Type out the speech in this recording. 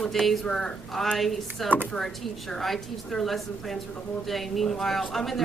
Days where I sub for a teacher. I teach their lesson plans for the whole day. Meanwhile, I'm in there.